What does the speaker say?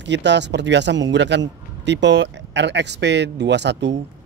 Kita seperti biasa menggunakan tipe RXP 21.